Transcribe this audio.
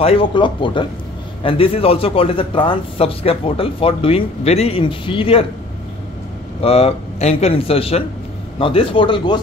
5 o'clock portal, and this is also called as a trans-subscap portal for doing very inferior anchor insertion. Now this portal goes